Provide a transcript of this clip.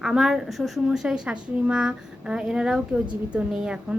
আমার শ্বশুরমশাই, শাশুড়ি মা এনারাও কেউ জীবিত নেই এখন।